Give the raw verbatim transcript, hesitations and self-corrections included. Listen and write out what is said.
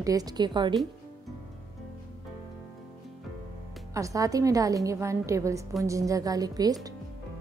Test के according. और साथ ही में डालेंगे one tablespoon ginger garlic paste.